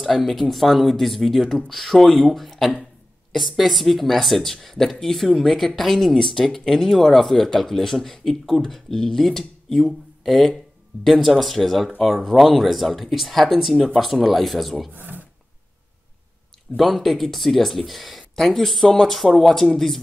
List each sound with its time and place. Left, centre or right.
0.0 s a man's voice: centre
14.9 s speech: right
16.7 s speech: centre